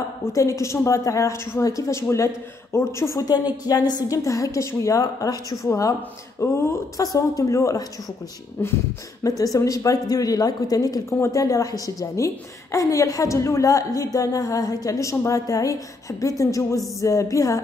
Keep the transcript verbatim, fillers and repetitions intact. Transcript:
وتاني كي ال chambre تاعي راح تشوفوها كيفاش ولات، وتشوفوا تاني يعني سقمتها هكا شوية راح تشوفوها، و de toute façon كملوا راح تشوفوا كل شيء. ما تنسونيش برك ديروا لي like وتاني ال commentaire اللي راح يشجعني. هنايا الحاجة الأولى اللي درناها هكا les chambres تاعي حبيت نجوز بها.